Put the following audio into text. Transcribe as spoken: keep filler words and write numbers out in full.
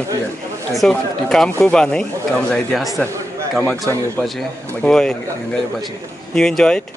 सो काम खूब आहा न्हय? काम जायतें आसता. कामाक सावन येवपाचें, मागीर हांगा येवपाचें. You enjoy it?